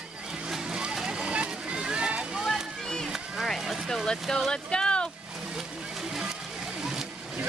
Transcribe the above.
All right, let's go, let's go, let's go.